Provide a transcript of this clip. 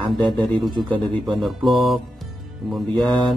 Anda dari rujukan dari Banner Blog, kemudian.